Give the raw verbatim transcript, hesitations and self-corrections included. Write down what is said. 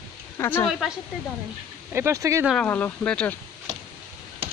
আচ্ছা, ওই পাশেরটাই ধরেন, এই পাশ থেকেই ধরা ভালো, বেটার।